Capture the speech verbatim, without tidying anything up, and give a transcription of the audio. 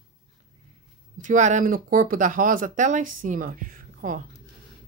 Enfio o arame no corpo da rosa até lá em cima, ó.